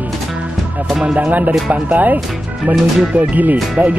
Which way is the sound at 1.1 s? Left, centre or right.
Right.